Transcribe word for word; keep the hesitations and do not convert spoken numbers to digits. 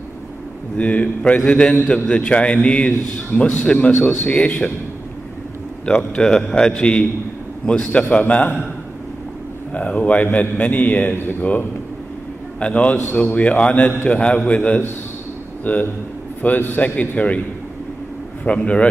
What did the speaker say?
The president of the Chinese Muslim Association, Doctor Haji Mustafa Ma, uh, who I met many years ago. And also we are honored to have with us the first secretary from the